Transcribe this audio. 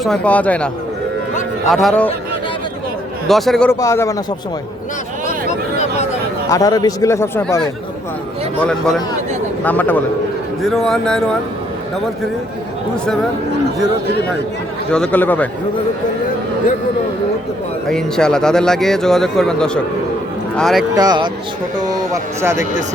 সময় পাওয়া যায় না। 18 10-এর গরু পাওয়া যাবে না সব সময়, 18-20 গুলো সবসময় পাবেন। বলেন বলেন, নাম্বারটা বলেন। 01913327035। যোগাযোগ করলে পাবে? যোগাযোগ করলে যে কোনো মুহূর্তে পাওয়া যায়। ইনশাআল্লাহ, তাদের লাগে যোগাযোগ করবেন দর্শক। আর একটা ছোট বাচ্চা দেখতেছি।